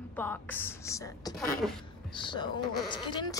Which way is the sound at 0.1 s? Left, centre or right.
Centre.